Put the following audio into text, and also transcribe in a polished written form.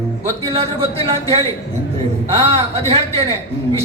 ಗೊತ್ತಿಲ್ಲ ಅಂದ್ರೆ ಗೊತ್ತಿಲ್ಲ ಅಂತ ಹೇಳಿ. ಎಂತ ಹೇಳಿ? ಅದು ಹೇಳ್ತೇನೆ.